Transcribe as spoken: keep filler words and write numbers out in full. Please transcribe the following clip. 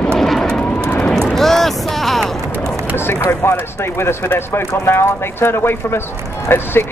Essa! The synchro pilots stay with us with their smoke on now, and they turn away from us at six.